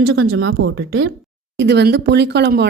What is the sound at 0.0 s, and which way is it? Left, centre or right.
Speech, right.